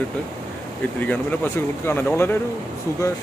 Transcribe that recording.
ഇട്ടിരിക്കുകയാണ്. പിന്നെ പശുക്കൾക്ക് കാണാൻ വളരെ ഒരു സുഖ.